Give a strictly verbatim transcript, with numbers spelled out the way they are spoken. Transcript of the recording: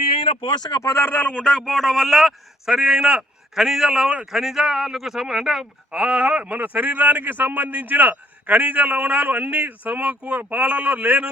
అయిన పోషక పదార్థాలు ఉండకపోవడం వల్ల, సరి అయిన ఖనిజ లవ ఖనిజాలకు సం అంటే ఆహార మన శరీరానికి సంబంధించిన ఖనిజ లవణాలు అన్నీ సమకూ పాలలో లేని.